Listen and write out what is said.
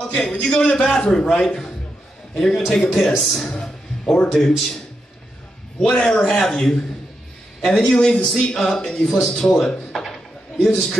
Okay, when you go to the bathroom, right, and you're going to take a piss or a douche, whatever have you, and then you leave the seat up and you flush the toilet, you just